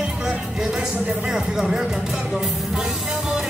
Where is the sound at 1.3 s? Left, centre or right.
Centre.